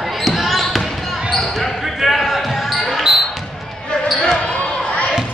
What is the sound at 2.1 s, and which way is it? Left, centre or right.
Basketball bounce, centre.